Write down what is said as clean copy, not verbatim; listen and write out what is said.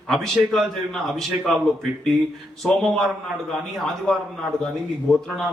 అభిషేకాలు జరిగిన అభిషేకాల్లో పెట్టి సోమవారం నాడు కానీ ఆదివారం నాడు కానీ మీ గోత్రనామ.